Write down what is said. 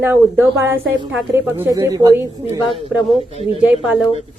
उद्धव बाळासाहेब ठाकरे पक्षाचे पोई विभाग प्रमुख विजय पालव.